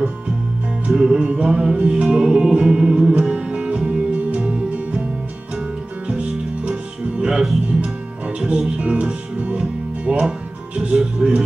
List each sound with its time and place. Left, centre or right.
0.9 s music: centre
1.2 s music: right
6.0 s music: right
8.4 s speech: centre
10.8 s music: centre